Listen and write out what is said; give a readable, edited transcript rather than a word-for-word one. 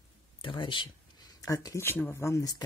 Товарищи, отличного вам настроения.